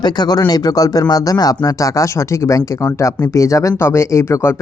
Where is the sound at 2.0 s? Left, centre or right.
Left.